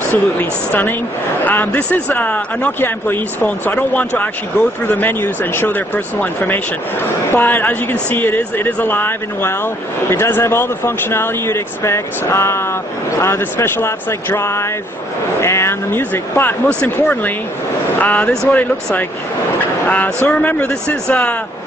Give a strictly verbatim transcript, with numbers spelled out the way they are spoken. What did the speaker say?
Absolutely stunning. Um, this is uh, a Nokia employee's phone, so I don't want to actually go through the menus and show their personal information. But as you can see, it is it is alive and well. It does have all the functionality you'd expect, uh, uh, the special apps like Drive and the music. But most importantly, uh, this is what it looks like. Uh, so remember, this is uh,